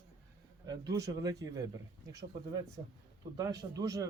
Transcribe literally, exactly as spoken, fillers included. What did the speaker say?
Е, Дуже великий вибір. Якщо подивитися, тут далі дуже.